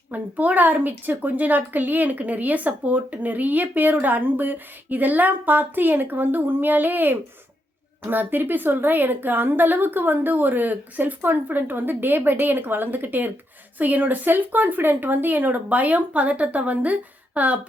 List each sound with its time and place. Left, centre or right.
0.1 s speech: right